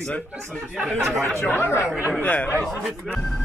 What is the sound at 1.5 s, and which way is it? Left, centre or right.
Speech, left.